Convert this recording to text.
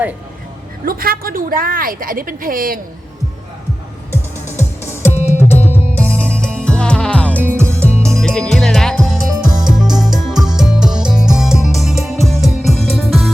รูปภาพก็ดูได้ แต่อันนี้เป็นเพลง ว้าว เห็นอย่างนี้เลยนะ